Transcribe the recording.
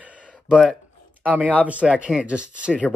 But, I mean, obviously I can't just sit here.